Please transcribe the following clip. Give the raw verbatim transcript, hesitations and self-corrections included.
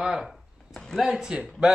Voilà. Là, elle tient. Ben,